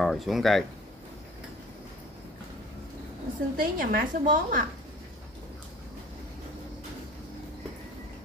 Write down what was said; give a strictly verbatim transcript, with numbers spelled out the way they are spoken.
Rồi xuống cây. Xin tí nhà mã số bốn ạ. À.